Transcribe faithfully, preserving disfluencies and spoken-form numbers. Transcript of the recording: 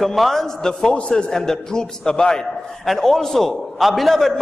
Commands, the forces and the troops abide. And also, our beloved